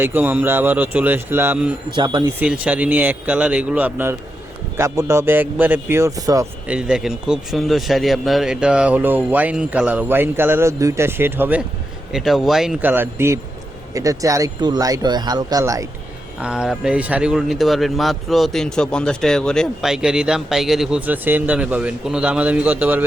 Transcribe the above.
আলাইকুম, আমরা আবারও চলে আসলাম জাপানি সিল্ক শাড়ি নিয়ে, এক কালার। এগুলো আপনার কাপড়টা হবে একবারে পিওর সফট। এই দেখেন খুব সুন্দর শাড়ি আপনার। এটা হলো wine colour, wine কালারেরও দুইটা শেড হবে। এটা wine colour deep, এটা হচ্ছে আরেকটু লাইট হয়, হালকা লাইট। আর আপনি এই শাড়িগুলো নিতে পারবেন মাত্র 350 টাকা করে পাইকারি দাম। পাইকারি খুচরা সেম দামে পাবেন, কোনো দামাদামি করতে পারবেন।